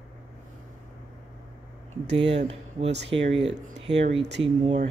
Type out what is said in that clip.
Dead was Harry T. Moore.